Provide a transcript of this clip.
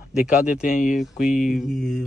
दिखा देते हैं। ये कोई। ये।